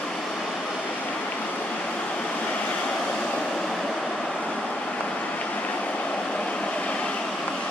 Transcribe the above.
(no speech)